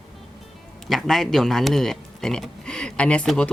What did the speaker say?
อยากได้เดี๋ยวนั้นเลยแต่เนี่ย อันเนี้ยซื้อเพราะ